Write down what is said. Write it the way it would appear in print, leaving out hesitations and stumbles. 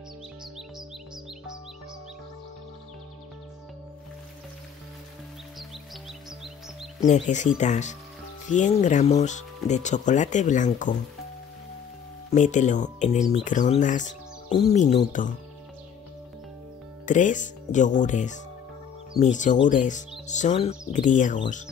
Necesitas 100 gramos de chocolate blanco. Mételo en el microondas un minuto. 3 yogures. Mis yogures son griegos.